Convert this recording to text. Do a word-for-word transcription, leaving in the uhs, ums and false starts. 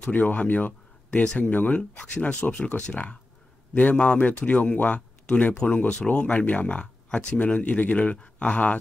두려워하며 네 생명을 확신할 수 없을 것이라. 네 마음의 두려움과 눈에 보는 것으로 말미암아 아침에는 이르기를 아하.